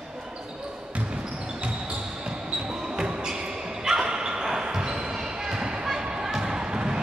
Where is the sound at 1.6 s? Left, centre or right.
Right.